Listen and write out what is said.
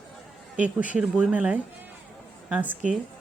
একুশের বইমেলায় আজকে।